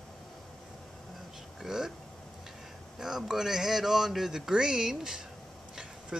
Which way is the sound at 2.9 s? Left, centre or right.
Centre.